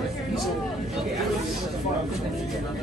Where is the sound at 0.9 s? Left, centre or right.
Centre.